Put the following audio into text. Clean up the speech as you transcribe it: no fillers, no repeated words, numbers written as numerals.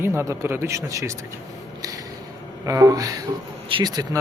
Її треба періодично чистити. Чистити.